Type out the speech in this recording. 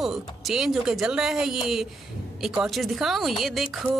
Change होके जल रहा है ये। एक और चीज दिखाऊं, ये देखो।